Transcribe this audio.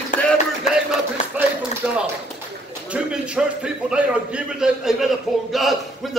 Never gave up his faith on God. Too many church people, they are giving, amen, upon God when